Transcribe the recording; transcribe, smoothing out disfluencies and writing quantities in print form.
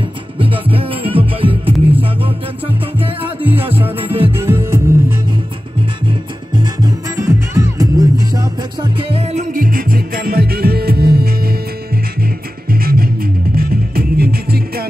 Bindas khe tongpai di. Tini sago tension tongkhe adi asa nung te di. Bui kisa pheksa khe lungi kichik kanbai di. Lungi kichik kan.